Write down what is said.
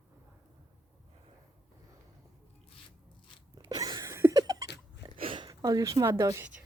On już ma dość.